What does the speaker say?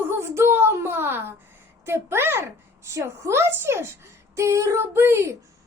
Вдома. Тепер що хочеш, ти й роби.